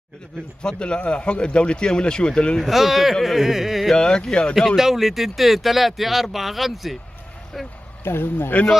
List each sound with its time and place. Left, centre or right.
0.6 s speech: centre
2.6 s speech: centre
3.9 s speech: centre
4.7 s speech: centre
8.0 s speech: left